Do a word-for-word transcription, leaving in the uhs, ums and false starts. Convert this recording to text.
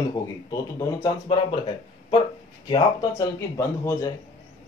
होगी, तो तो दोनों चांस बराबर है, पर क्या पता चल के बंद हो जाए।